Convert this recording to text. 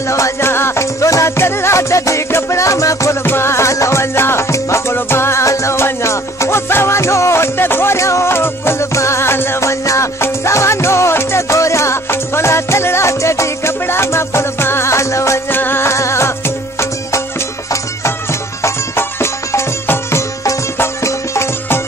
वञा सोना चरड़ा टडी कपड़ा मां कुल बाल वञा, मां कुल बाल वञा। ओ सवा नोट घोरिया कुल बाल वञा, सवा नोट घोरिया सोना चरड़ा टडी कपड़ा मां कुल बाल वञा।